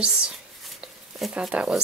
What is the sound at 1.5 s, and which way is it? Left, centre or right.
Speech, centre.